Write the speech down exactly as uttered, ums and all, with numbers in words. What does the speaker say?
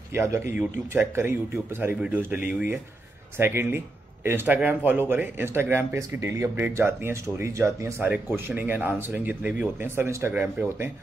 कि आप जाके यूट्यूब चेक करें, यूट्यूब पे सारी वीडियोस डली हुई है। Secondly Instagram follow करें, इंस्टाग्राम पे इसकी डेली अपडेट जाती हैं, स्टोरीज जाती हैं, सारे questioning and answering जितने भी होते हैं सब इंस्टाग्राम पे होते हैं।